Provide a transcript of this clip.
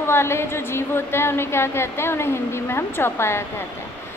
वाले जो जीव होते हैं उन्हें क्या कहते हैं? उन्हें हिंदी में हम चौपाया कहते हैं।